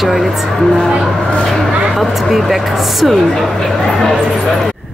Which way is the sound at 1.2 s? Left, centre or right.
Centre.